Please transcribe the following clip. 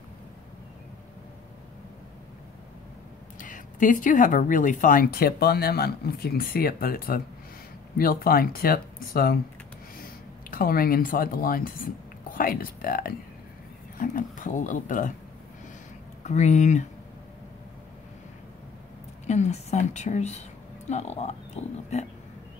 These do have a really fine tip on them. I don't know if you can see it, but it's a real fine tip, so coloring inside the lines isn't quite as bad. I'm going to put a little bit of green in the centers. Not a lot, but a little bit.